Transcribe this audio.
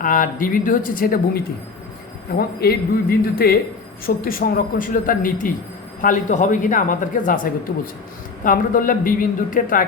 আর D বিন্দু হচ্ছে সেটা ভূমিতে। এবং এই দুই বিন্দুতে শক্তি সংরক্ষণশীলতার নীতি পালিত হবে কিনা আমাদেরকে যাচাই করতে বলছে। তো আমরা ধরলাম বি বিন্দুতে।